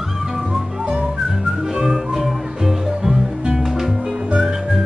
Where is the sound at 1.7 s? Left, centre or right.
Centre.